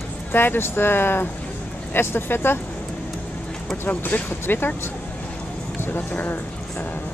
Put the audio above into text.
Tijdens de estafette wordt er ook druk getwitterd, zodat er